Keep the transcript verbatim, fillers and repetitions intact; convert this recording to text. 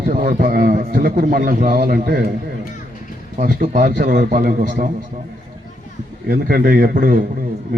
చిల్లకూరు మండలం రావాలంటే ఫస్ట్ పారిచలవారిపాలెంకి వస్తాం. ఎందుకంటే ఎప్పుడు.